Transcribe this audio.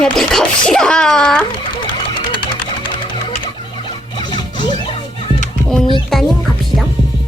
여튼 갑시다. 오니따님 갑시다.